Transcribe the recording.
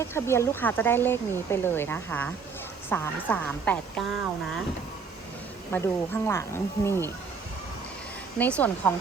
ทะเบียนลูกค้าจะได้เลขนี้ไปเลยนะคะ 3389 นะ มาดูข้างหลังนี่ ในส่วนของ